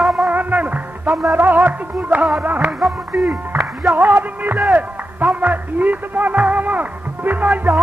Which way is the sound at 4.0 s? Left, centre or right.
Right.